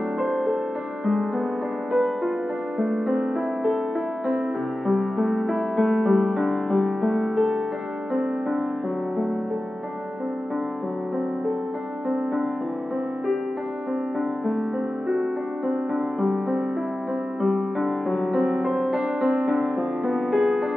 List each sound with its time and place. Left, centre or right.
1.9 s music: centre
4.8 s music: centre
15.0 s music: centre
17.6 s music: centre